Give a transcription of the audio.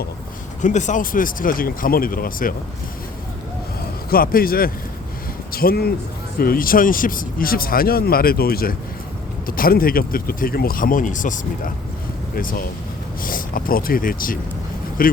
근데 사우스웨스트가 지금 감원이 들어갔어요. 그 앞에 이제 전 그 2024년 말에도 이제 또 다른 대기업들이 또 대규모 감원이 있었습니다. 그래서 앞으로 어떻게 될지. 그리고.